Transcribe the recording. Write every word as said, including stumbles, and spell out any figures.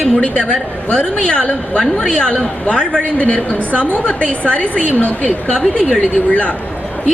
முடித்தவர் வறுமையாலும் வன்முறையாலும் வாழ்வழிந்து நிற்கும் சமூகத்தை சரி செய்யும் நோக்கில் கவிதை எழுதியுள்ளார்.